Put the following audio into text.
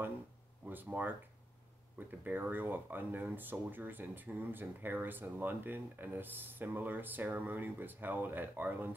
Was marked with the burial of unknown soldiers in tombs in Paris and London, and a similar ceremony was held at Arlington.